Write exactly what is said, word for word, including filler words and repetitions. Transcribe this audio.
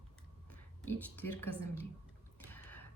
І четвірка землі.